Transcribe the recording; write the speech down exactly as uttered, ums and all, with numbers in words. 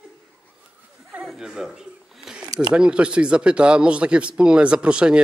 Będzie dobrze. Zanim ktoś coś zapyta, może takie wspólne zaproszenie.